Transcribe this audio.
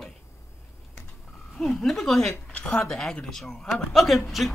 Let me go ahead and call the Agnes on. How about, okay, drink.